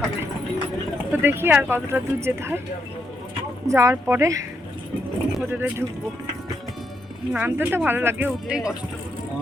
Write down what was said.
তো দেখি আর কতটা দূর যেতে হয়, যাওয়ার পরে হোটেলে ঢুকবো। নামতে তো ভালো লাগে, উঠতেই কষ্ট।